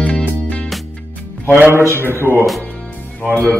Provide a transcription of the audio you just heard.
Hi, I'm Richie McCaw, and I live